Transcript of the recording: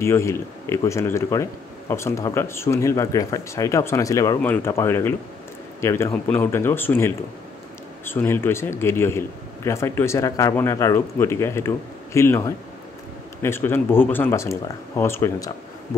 শিল। এই কুৱেশ্যনটো যদি কৰে, অপশ্যন থকাৰ ভিতৰত চূণশিল বা গ্ৰেফাইট, চাৰিটা অপশ্যন আছিলে বাৰু, মই দুটা পাহৰি থাকিলোঁ। ইয়াৰ ভিতৰত সম্পূৰ্ণ শুদ্ধ হ'ব চূণশিলটো। চূণশিলটো হৈছে গেদীয় শিল। গ্ৰেফাইটটো হৈছে এটা কাৰ্বন এটা ৰূপ, গতিকে সেইটো শিল নহয়। নেক্সট কুৱেশ্যন, বহু বচন বাছনি কৰা। সহজ কুৱেশ্যন চাওক।